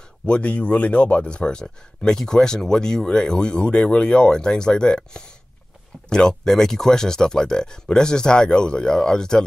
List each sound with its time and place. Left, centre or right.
0.3 s speech: left